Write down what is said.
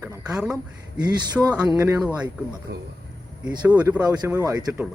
കാരണം ഈശോ അങ്ങനെയാണ് വായിക്കുന്നത്. ഈശോ ഒരു പ്രാവശ്യമേ വായിച്ചിട്ടുള്ളൂ.